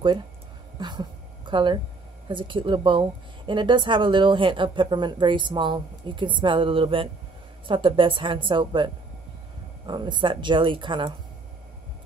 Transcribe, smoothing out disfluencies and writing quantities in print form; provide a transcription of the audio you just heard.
Liquid color. Has a cute little bow, and it does have a little hint of peppermint, very small. You can smell it a little bit. It's not the best hand soap, but it's that jelly kind of.